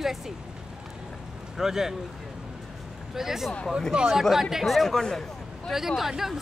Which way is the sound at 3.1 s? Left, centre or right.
Centre.